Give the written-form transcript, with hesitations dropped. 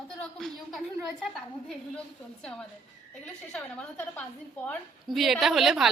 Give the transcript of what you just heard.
কত রকম নিয়ম কানুন রয়েছে, তার মধ্যে এগুলো চলছে আমাদের। এগুলো শেষ হবে না, মনে হচ্ছে আরো 5 দিন পর বিয়েটা হলে ভালো।